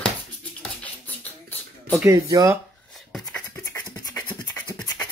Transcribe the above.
Ok, yo.